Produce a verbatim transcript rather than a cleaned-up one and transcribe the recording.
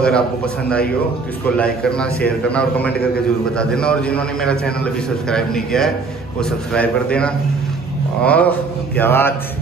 अगर आपको पसंद आई हो तो इसको लाइक करना, शेयर करना और कमेंट करके जरूर बता देना। और जिन्होंने मेरा चैनल अभी सब्सक्राइब नहीं किया है वो सब्सक्राइब कर देना। और क्या बात।